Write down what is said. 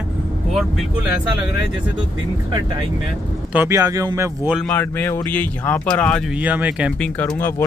और बिल्कुल ऐसा लग रहा है जैसे तो दिन का टाइम है। तो अभी आ गया हूँ मैं वॉलमार्ट में और ये यहाँ पर आज भैया मैं कैंपिंग करूँगा।